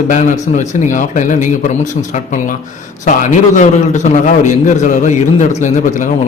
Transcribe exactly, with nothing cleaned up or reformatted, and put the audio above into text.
பேனர்ஸ்னு வச்சு நீங்கள் ஆஃப்லைனில் நீங்கள் ப்ரொமோஷன் ஸ்டார்ட் பண்ணலாம். ஸோ அனிருத் அவர்கள்ட்ட சொன்னாக்கா, அவர் எங்கே இருக்கிறாரோ இருந்த இடத்துலேருந்தே பார்த்தீங்கன்னா.